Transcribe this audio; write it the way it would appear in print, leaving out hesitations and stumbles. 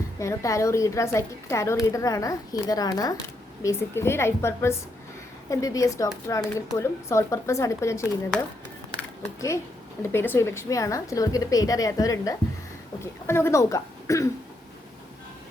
ഞാനൊരു tarot reader, psychic tarot റീഡറാണ്, ഹീലറാണ്. Basically life purpose MBBS doctor ആണെങ്കിൽ പോലും സോൾ purpose ആണ് ഇപ്പോൾ ഞാൻ ചെയ്യുന്നത്. ഓക്കെ, എന്റെ പേര് ശ്രീലക്ഷ്മിയാണ്. ചിലവർക്ക് എന്റെ പേര് അറിയാത്തവരുണ്ട്. ഓക്കെ, അപ്പോൾ നമുക്ക് നോക്കാം.